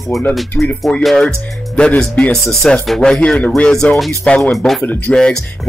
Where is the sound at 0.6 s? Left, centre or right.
Centre.